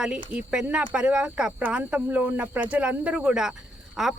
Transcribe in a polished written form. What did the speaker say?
ఈ పెన్నా పరివాహక ప్రాంతంలో ఉన్న ప్రజలందరూ కూడా.